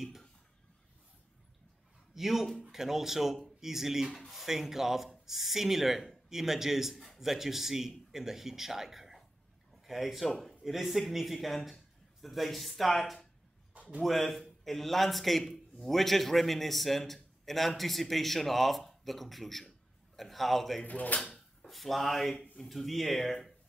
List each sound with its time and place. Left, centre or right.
2.1 s a man's voice: centre
20.8 s speech: left
21.6 s a man's voice: centre